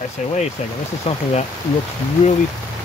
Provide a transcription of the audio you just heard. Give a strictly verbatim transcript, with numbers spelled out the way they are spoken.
I said, wait a second, this is something that looks really